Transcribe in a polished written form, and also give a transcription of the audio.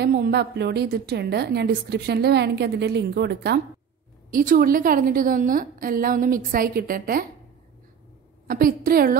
മുമ്പ് അപ്ലോഡ് ചെയ്തിട്ടുണ്ട്. ഞാൻ ഡിസ്ക്രിപ്ഷനിൽ വേണമെങ്കിൽ അതിന്റെ ലിങ്ക് കൊടുക്കാം. ഈ ചൂടിൽ കടന്നിട്ട് ഇതൊന്ന് എല്ലാം ഒന്ന് മിക്സായി കിട്ടട്ടെ. അപ്പോൾ ഇത്രയേ ഉള്ളൂ.